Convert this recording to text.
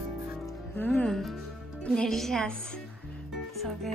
Delicious. So good.